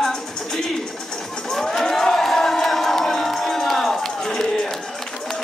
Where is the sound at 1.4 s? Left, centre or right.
Centre.